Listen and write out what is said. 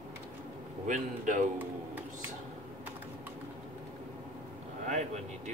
Windows. Alright, when you do